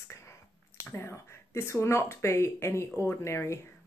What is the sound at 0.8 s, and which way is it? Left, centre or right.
Speech, left.